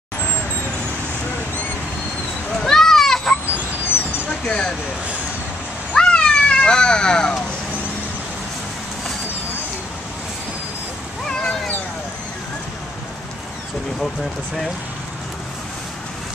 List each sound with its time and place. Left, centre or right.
2.5 s children playing: centre
4.3 s a sound: left
5.9 s cat: centre
11.2 s cat: centre